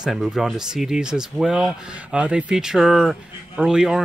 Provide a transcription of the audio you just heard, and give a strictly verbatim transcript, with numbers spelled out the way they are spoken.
And moved on to C Ds as well. Uh, they feature early R